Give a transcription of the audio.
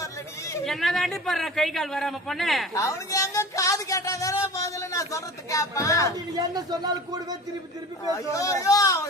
என்னதாண்டி பண்ற கை கால் வராம பொண்ணு? அவனுக்கு எங்க காது கேட்டாதானே முதல்ல நான் சொல்றது கேப்பேன். நீ என்ன சொன்னாலும் கூடவே திருப்பி திருப்பி பேசுவாங்க. ஐயோ ஐயோ, அவன்.